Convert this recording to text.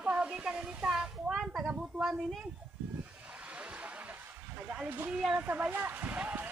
Pahugi ka nini sa kuan, taga Butuan nini. Taga Alegria na sa baya.